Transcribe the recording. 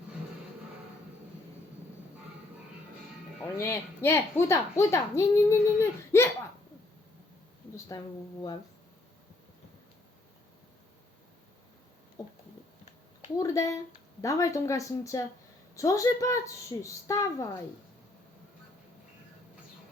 O nie, nie, płyta, płyta, nie, nie, nie, nie, nie, nie! Dostałem WWF. O kurde. Kurde, dawaj tą gaśnicę. Co się patrzysz? Stawaj!